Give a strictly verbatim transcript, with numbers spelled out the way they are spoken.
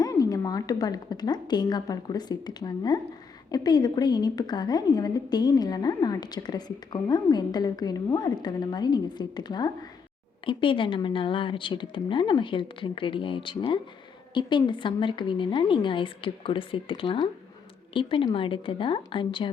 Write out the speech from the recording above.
நீங்கள் மாட்டுப்பாலுக்கு பதிலாக தேங்காய் பால் கூட சேர்த்துக்கலாங்க. இப்போ இது கூட இனிப்புக்காக நீங்கள் வந்து தேன் இல்லைன்னா நாட்டு சக்கரை சேர்த்துக்கோங்க. உங்கள் எந்த அளவுக்கு வேணுமோ அதுக்கு தகுந்த மாதிரி நீங்கள் சேர்த்துக்கலாம். இப்போ இதை நம்ம நல்லா அரைச்சி எடுத்தோம்னா நம்ம health drink ready ஆயிடுச்சுங்க. இப்போ இந்த சம்மருக்கு வேணும்னா நீங்கள் ஐஸ் க்யூப் கூட சேர்த்துக்கலாம். இப்போ நம்ம அடுத்ததாக அஞ்சாவது.